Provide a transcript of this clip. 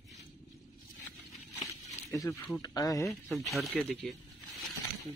ऐसे फ्रूट आया है, सब झड़ के देखिए।